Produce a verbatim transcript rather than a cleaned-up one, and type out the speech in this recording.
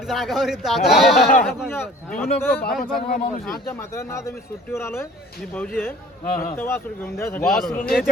देऊ नको बाबा, चांगला माणूस आहे. आमच्या म्हाताऱ्यांना आता मी सुट्टीवर आलोय, मी फौजी आहे, फक्त वासरू घेऊन द्या. वासरू.